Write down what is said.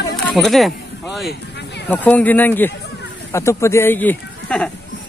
ꯃꯈꯣꯏ ꯍꯣꯏ. ꯃꯈꯣꯡꯗꯤ ꯅꯪꯒꯤ, ꯑꯇꯣꯞꯄꯗꯤ ꯑꯩꯒꯤ.